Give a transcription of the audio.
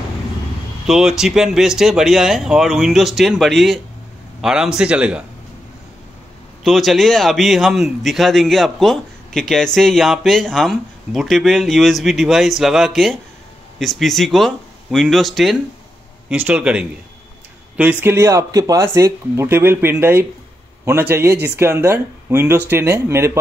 तो cheap and best है, बढ़िया है और विंडोज़ 10 बड़ी आराम से चलेगा। तो चलिए अभी हम दिखा देंगे आपको कि कैसे यहाँ पे हम bootable USB device लगा के इस पीसी को विंडोज़ 10 इंस्टॉल करेंगे। तो इसके लिए आपके पास एक bootable pen drive होना चाहिए जिसके अंदर विंडोज़ 10 है। मेरे पास।